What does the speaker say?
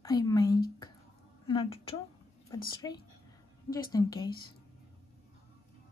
I make not two but three, just in case.